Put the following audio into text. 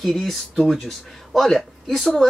Studios. Olha, isso não é